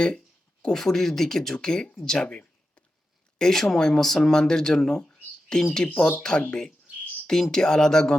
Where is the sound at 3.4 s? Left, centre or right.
Centre.